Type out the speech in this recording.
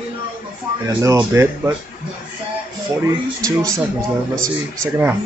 In a little bit, but 42 seconds left. Let's see. Second half.